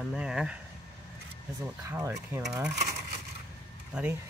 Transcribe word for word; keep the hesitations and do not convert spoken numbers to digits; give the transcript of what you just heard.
There. His little collar came off. Buddy.